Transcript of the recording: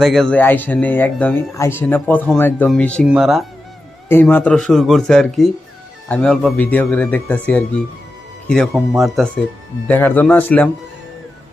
দেখে যে আইসে নেই একদমই, আইসে না প্রথম একদম মিশিং মারা এই মাত্র শুরু করছে আর কি। আমি অল্প ভিডিও করে দেখতাছি আর কি, কিরকম মারতাছে দেখার জন্য আসলাম।